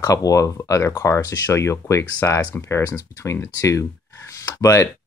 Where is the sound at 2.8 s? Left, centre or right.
Left.